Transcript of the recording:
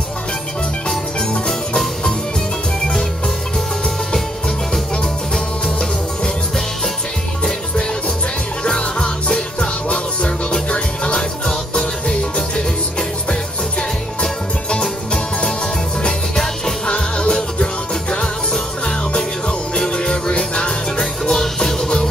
Can you spare some change? Can you spare some change? I dry hot and sit top while I circle the drain. I like to talk, but I hate the taste. Can you spare me some change? Maybe got too high, a little drunk to drive. Somehow make it home nearly every night. I drink the water till the well.